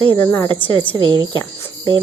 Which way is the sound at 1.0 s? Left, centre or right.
Right.